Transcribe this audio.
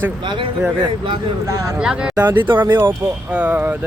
Kuya, kuya. Vlogger. Dito kami, opo.